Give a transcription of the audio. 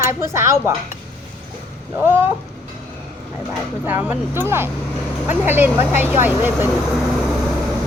ายผู้สาวบ่ โอ้ บายบายผู้สาวมัน จุ๊บหน่อย มันทะเลนมันใช้ย่อยเว้ยเพิ่น